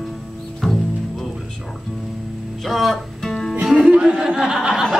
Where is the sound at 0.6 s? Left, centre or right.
Centre.